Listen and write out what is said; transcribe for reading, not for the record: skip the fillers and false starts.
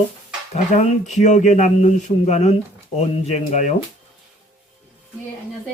가장 기억에 남는 순간은 언젠가요? 예, 안녕하세요.